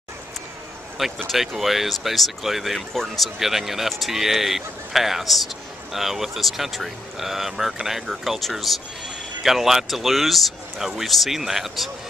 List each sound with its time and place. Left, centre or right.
0.9 s speech: centre
2.9 s speech: centre
3.3 s speech: centre